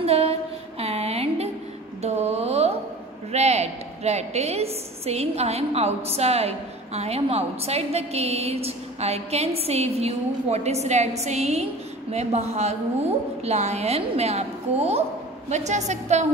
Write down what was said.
अंदर। And the rat is saying, I am outside, I am outside the cage, I can save you. What is rat saying? मैं बाहर हूँ lion, मैं आपको बचा सकता हूँ।